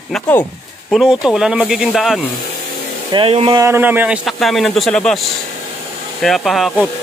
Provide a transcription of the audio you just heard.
Nako, puno to, wala na magiging daan. Kaya yung mga ano namin, ang stock namin nandun sa labas. Kaya pahakot.